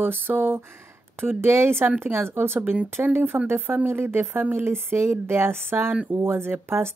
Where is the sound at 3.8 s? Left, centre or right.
Right.